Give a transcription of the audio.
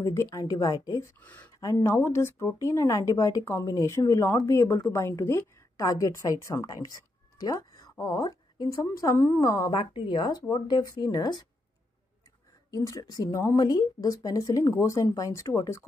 With the antibiotics, and now this protein and antibiotic combination will not be able to bind to the target site sometimes. Clear? Or in some bacteria, what they have seen is, see, normally this penicillin goes and binds to what is